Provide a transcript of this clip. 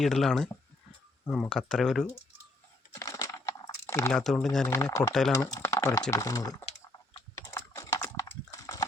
ഇടലാണ്. നമുക്കത്രയൊരു ഇല്ലാത്തതുകൊണ്ട് ഞാനിങ്ങനെ കൊട്ടയിലാണ് പറിച്ചെടുക്കുന്നത്.